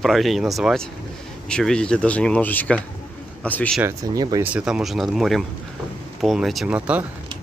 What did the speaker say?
Правильнее назвать. Еще, видите, даже немножечко освещается небо, если там уже над морем полная темнота.